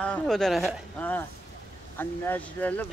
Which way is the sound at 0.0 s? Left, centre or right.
Centre.